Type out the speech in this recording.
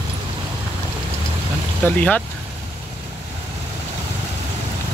Dan kita lihat.